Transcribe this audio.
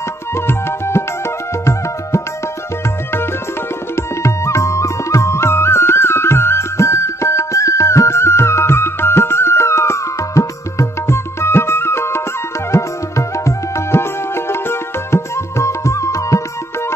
(no speech)